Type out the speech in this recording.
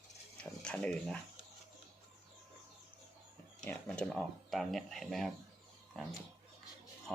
คันอื่นนะ เนี่ยมันจะมาออกตามเนี้ยเห็นไหมครับตาม